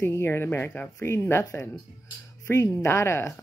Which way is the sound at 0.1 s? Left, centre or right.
Left.